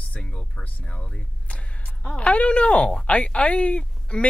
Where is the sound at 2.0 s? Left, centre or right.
Left.